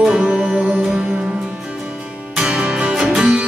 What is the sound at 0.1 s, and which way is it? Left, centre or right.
Music, centre.